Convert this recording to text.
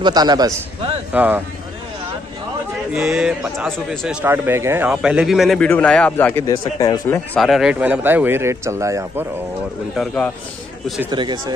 बताना बस। हाँ, ये 50 रुपये से स्टार्ट बैग है। यहाँ पहले भी मैंने वीडियो बनाया, आप जाके देख सकते हैं, उसमें सारा रेट मैंने बताया, वही रेट चल रहा है यहाँ पर। और विंटर का कुछ इस तरीके से।